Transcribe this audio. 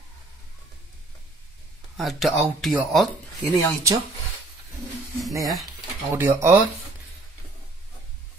Ada audio out, ini yang hijau. Ini ya, audio out.